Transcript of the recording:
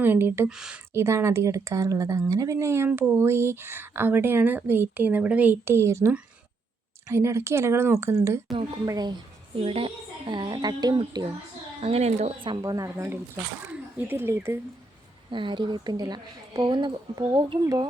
വേണ്ടിയിട്ട് ഇതാണ് അധികം എടുക്കാറുള്ളത്. അങ്ങനെ പിന്നെ ഞാൻ പോയി അവിടെയാണ് വെയിറ്റ് ചെയ്യുന്നത്. ഇവിടെ വെയിറ്റ് ചെയ്യായിരുന്നു. അതിനിടയ്ക്ക് ഇലകൾ നോക്കുന്നുണ്ട്. നോക്കുമ്പോഴേ ഇവിടെ തട്ടിയും മുട്ടിയോ അങ്ങനെ എന്തോ സംഭവം നടന്നുകൊണ്ടിരിക്കുക. ഇതില്ലേ, ഇത് ആര്യവേപ്പിന്റെ ഇല. പോകുമ്പോൾ.